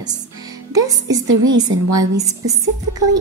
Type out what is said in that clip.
This is the reason why we specifically